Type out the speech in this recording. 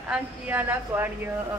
Aquí al acuario.